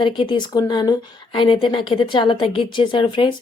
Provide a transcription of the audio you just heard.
తీసుకున్నాను. ఆయన అయితే నాకైతే చాలా తగ్గించేశాడు ఫ్రెండ్స్.